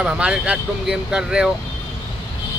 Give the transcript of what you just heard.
हमारे साथ तुम गेम कर रहे हो।